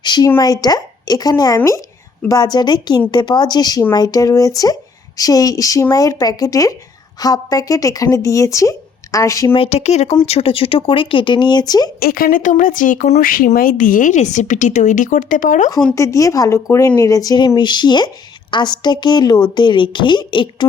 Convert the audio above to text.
সিমাইটা এখানে আমি বাজারে কিনতে পাওয়া যে সিমাইটা রয়েছে সেই সিমাইয়ের প্যাকেটের হাফ প্যাকেট এখানে দিয়েছি। আর সিমাইটাকে এরকম ছোট ছোট করে কেটে নিয়েছি। এখানে তোমরা যে কোনো সিমাই দিয়েই রেসিপিটি তৈরি করতে পারো। খুন্তি দিয়ে ভালো করে নেড়েচেড়ে মিশিয়ে আঁচটাকে লোতে রেখেই একটু।